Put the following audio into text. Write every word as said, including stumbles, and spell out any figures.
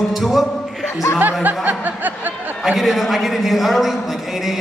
Tua. He's an all right guy. I get in, I get in here early, like eight A M.